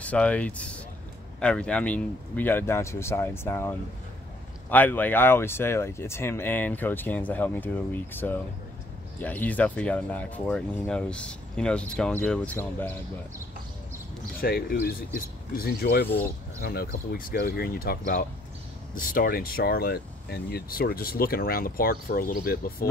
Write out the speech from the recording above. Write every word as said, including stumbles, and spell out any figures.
Sites, everything. I mean, we got it down to a science now, and I like I always say, like, it's him and Coach Gansz that helped me through the week. So yeah, he's definitely got a knack for it, and he knows he knows what's going good, what's going bad. But Shea, it was it was enjoyable. I don't know, a couple weeks ago hearing you talk about the start in Charlotte, and you sort of just looking around the park for a little bit before.